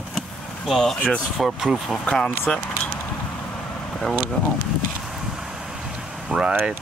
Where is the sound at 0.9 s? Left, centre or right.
Centre.